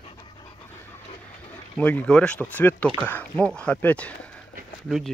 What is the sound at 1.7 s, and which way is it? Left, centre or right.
Speech, left.